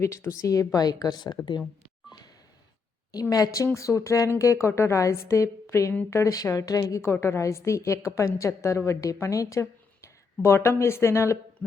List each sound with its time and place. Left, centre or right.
0.0 s speech: left
3.1 s a woman's voice: left
6.3 s speech: left
7.1 s a woman's voice: left